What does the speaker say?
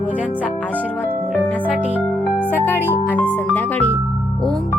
पूर्वजांचा आशीर्वाद मिळवण्यासाठी सकाळी आणि संध्याकाळी ओम.